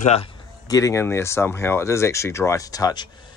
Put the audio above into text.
Getting in there somehow. It is actually dry to touch.